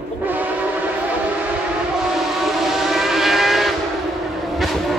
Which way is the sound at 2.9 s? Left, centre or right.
Centre.